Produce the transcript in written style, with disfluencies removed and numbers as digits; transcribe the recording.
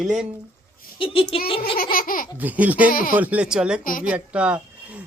Villain villain বললে চলে, খুবই একটা।